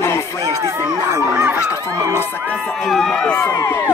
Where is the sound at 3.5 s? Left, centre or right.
Left.